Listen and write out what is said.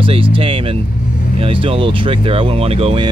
Say he's tame, and he's doing a little trick there. I wouldn't want to go in.